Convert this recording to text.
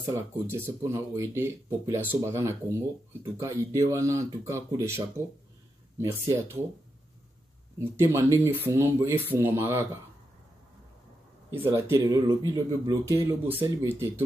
Basala cotisation mpona koaider population baza na Congo. En tout cas, idée wana, en tout cas, coup de chapeau, merci ya trop. Motema ndenge efungwama, efungwama kaka, ezala te lelo lobi lobi bloqué, lobi osali boye te.